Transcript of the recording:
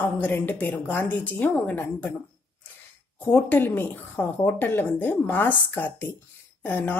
அவங்க ரெண்டு பேரும், காந்திஜியும் அவங்க நண்பனும். ஹோட்டலில் வந்து மாஸ் காத்தி.